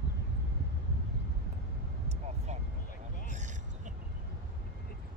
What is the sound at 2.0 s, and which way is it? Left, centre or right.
Vehicle, right.